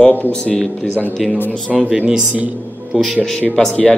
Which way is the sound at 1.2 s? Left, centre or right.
Centre.